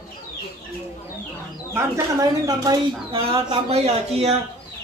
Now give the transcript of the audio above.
បានអញ្ចឹងឥឡូវនេះដើម្បីជា។